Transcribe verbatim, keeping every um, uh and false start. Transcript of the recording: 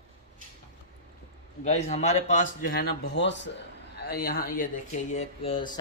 Guys हमारे पास जो है ना बहुत यहाँ ये देखिए, ये एक।